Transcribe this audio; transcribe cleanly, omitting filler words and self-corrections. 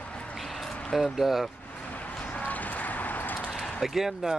And again,